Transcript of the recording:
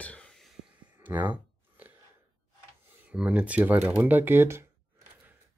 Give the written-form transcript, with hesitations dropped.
Ja. Wenn man jetzt hier weiter runter geht,